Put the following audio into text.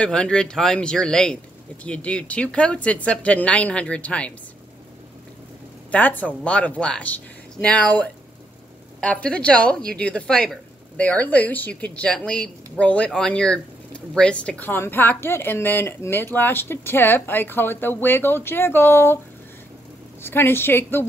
500 times your length. If you do two coats, it's up to 900 times. That's a lot of lash. Now, after the gel, you do the fiber. They are loose. You could gently roll it on your wrist to compact it, and then mid-lash to tip. I call it the wiggle jiggle. Just kind of shake the